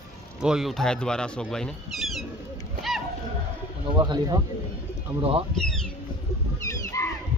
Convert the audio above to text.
वो ही उठाया दोबारा अशोक भाई ने। मुनव्वर खलीफा अमरोहा।